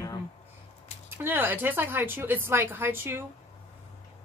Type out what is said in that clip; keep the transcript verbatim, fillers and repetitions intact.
No, it tastes like Hi-Chew. It's like Hi-Chew.